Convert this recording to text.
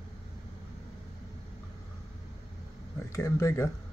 It's getting bigger.